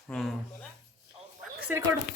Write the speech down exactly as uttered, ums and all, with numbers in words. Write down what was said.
ಹ್ಞೂ. ಸರಿ ಕೊಡು.